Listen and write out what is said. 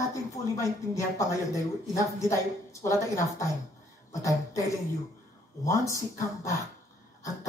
Natin fully maintindihan pa ngayon dahil enough, hindi tayo, wala tayong enough time. But I'm telling you, once He come back, ang